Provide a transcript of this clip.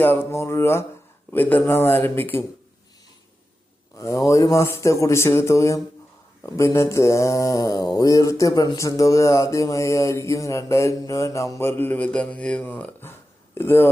600 രൂപ വിതരണം ആരംഭിക്കും. ഒരു മാസത്തെ കുടിശ്ശിക തുകയും പിന്നെ ഉയർത്തിയ പെൻഷൻ തുക ആദ്യമായി ആയിരിക്കും 2000 രൂപ നവംബറിൽ വിതരണം ചെയ്യുന്നത്. ഇത്.